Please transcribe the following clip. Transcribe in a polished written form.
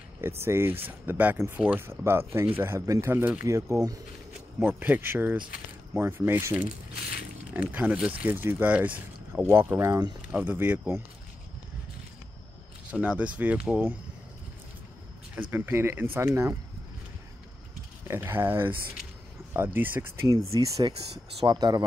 It saves the back and forth about things that have been done to the vehicle, more pictures, more information, and kind of just gives you guys a walk around of the vehicle. So now this vehicle has been painted inside and out. It has a D16 Z6 swapped out of a